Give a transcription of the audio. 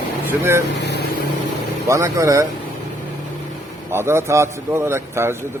Şimdi bana göre ada tatili olarak tercih.